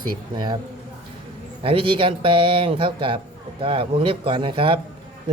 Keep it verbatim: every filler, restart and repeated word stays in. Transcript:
สิบ นะครับ วิธีการแปลงเท่ากับก็วงเล็บก่อนนะครับ